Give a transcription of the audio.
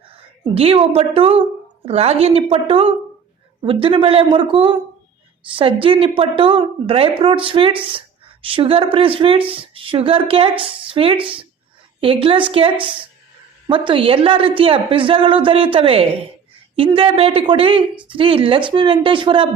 ಘೀ ಒಬ್ಬಟ್ಟು, ರಾಗಿ ನಿಪ್ಪಟ್ಟು, ಉದ್ದಿನಬೇಳೆ ಮುರುಕು, ಸಜ್ಜಿ ನಿಪ್ಪಟ್ಟು, dry fruit sweets, sugar free sweets, sugar cakes sweets, eggless cakes ಮತ್ತು ಎಲ್ಲ ರೀತಿಯ ಪಿಜ್ಜಾಗಳು ದೊರೆಯುತ್ತವೆ. ಇಂದೇ ಭೇಟಿ ಕೊಡಿ ಶ್ರೀ ಲಕ್ಷ್ಮೀ ವೆಂಕಟೇಶ್ವರ.